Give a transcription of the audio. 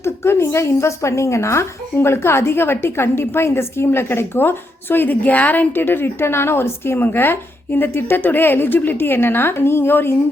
நீங்கள் இன்வெஸ்ட் பண்ணீங்கன்னா உங்களுக்கு அதிக வட்டி கண்டிப்பாக இந்த ஸ்கீமில் கிடைக்கும். ஸோ இது கேரண்டடு ரிட்டர்னான ஒரு ஸ்கீமுங்க. இந்த திட்டத்துடைய எலிஜிபிலிட்டி என்னென்னா, நீங்கள் ஒரு